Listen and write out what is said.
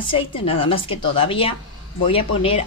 Aceite, nada más que todavía voy a poner.